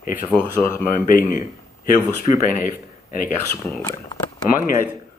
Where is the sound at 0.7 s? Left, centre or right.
Left.